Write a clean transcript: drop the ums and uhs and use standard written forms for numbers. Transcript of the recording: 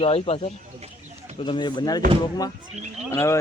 આવીશ પાછળ, તો તમે બનાવી રહેજો બ્લોગમાં. અને હવે.